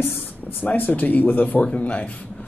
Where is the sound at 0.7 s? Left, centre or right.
Left.